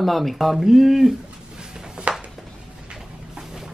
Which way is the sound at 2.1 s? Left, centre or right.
Right.